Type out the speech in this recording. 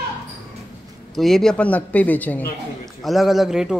तो ये भी अपन नग पे ही बेचेंगे, अलग अलग रेट।